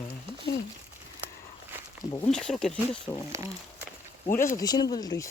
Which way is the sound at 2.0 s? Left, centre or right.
Centre.